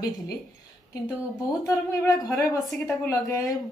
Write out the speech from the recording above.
ଭାବିଥିଲି, କିନ୍ତୁ ବହୁତ ଥର ମୁଁ ଏଇଭଳିଆ ଘରେ ବସିକି ତାକୁ ଲଗାଏ।